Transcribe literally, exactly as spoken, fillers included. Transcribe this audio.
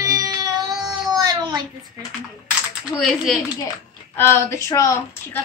Oh, I don't like this person. Who is it? Did you get? Oh, the troll. She got.